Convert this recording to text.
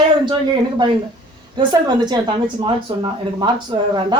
பயம் இருந்துச்சோ இல்லையோ, எனக்கு பயம் இல்லை. ரிசல்ட் வந்துச்சு. என் தங்கச்சி மார்க் சொன்னா, எனக்கு மார்க்ஸ் வேண்டாம்.